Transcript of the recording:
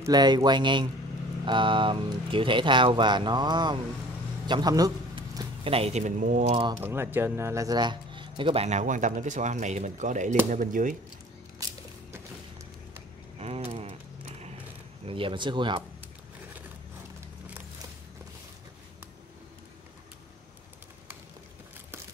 Lê quay ngang, kiểu thể thao và nó chống thấm nước. Cái này thì mình mua vẫn là trên Lazada. Nếu các bạn nào có quan tâm đến cái sản phẩm này thì mình có để link ở bên dưới. Giờ mình sẽ khui hộp.